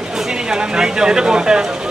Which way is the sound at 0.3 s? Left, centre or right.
Centre.